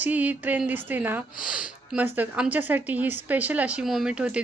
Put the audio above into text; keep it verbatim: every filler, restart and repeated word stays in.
ही train दिसते ना, मस्त. आमच्यासाठी ही स्पेशल अशी मोमेंट होती.